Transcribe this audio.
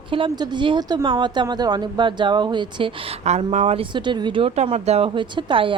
খেলাম। যেহেতু মাওয়াতে আমাদের অনেকবার যাওয়া হয়েছে আর মাওয়া রিসোর্টের ভিডিওটা আমার দেওয়া হয়েছে, তাই।